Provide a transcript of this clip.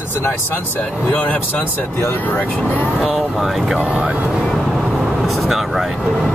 It's a nice sunset. We don't have sunset the other direction. Oh my God. This is not right.